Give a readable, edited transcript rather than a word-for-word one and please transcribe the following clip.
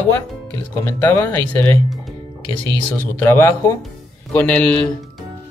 Agua que les comentaba, ahí se ve que sí hizo su trabajo. Con el